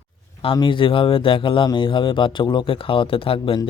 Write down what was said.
আমি যেভাবে দেখালাম এইভাবে বাচ্চাগুলোকে খাওয়াতে থাকবেন।